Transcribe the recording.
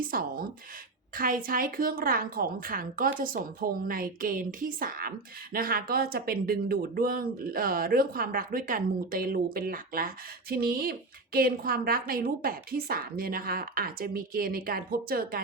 2 ใครใช้เครื่องรางของขลังก็จะสมพงษ์ในเกณฑ์ที่3นะคะก็จะเป็นดึงดูดเรื่องความรักด้วยการมูเตลูเป็นหลักแล้วทีนี้เกณฑ์ความรักในรูปแบบที่3เนี่ยนะคะอาจจะมีเกณฑ์ในการพบเจอกัน